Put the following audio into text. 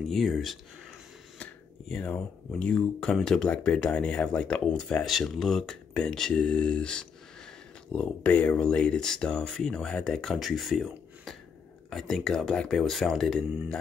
Years. You know, when you come into Black Bear Diner, you have like the old-fashioned look, benches, little bear-related stuff, you know, had that country feel. I think Black Bear was founded in